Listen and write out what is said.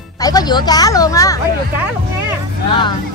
Phải có dựa cá luôn á. Có dừa cá luôn nha. À.